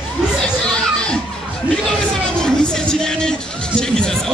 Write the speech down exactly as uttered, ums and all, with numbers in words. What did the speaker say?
Msiachiliane. Niko sababu msiachiliane. Cheki sasa.